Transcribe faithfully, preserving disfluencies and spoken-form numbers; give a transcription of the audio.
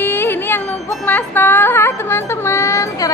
Ini yang numpuk Mas Tolha teman-teman.